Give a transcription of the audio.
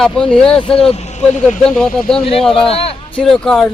आपण हे सगळं पलीकडे दंड होता, दंड मोडा, चिर काढ.